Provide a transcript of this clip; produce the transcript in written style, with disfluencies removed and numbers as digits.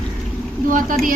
দু হাতা দিয়ে।